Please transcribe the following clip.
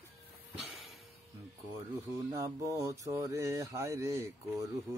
করুণা বছরে হায়রে করুণা।